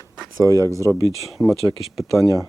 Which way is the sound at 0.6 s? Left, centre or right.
Right.